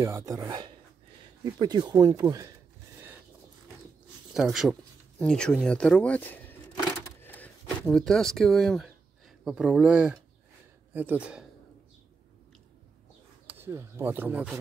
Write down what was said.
Вентилятора. И потихоньку, так, чтобы ничего не оторвать, вытаскиваем, поправляя этот патрубок.